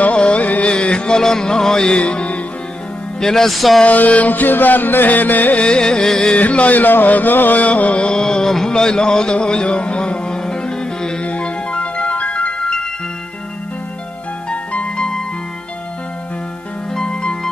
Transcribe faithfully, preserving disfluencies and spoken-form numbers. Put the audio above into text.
Oy kalan ay. Elə sanki bəlli layladayım, layladayım.